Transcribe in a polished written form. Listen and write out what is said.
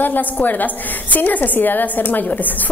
Las cuerdas sin necesidad de hacer mayores esfuerzos.